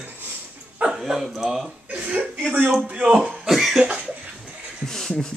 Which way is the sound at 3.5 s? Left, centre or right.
Centre.